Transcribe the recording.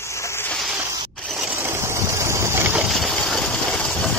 (no speech)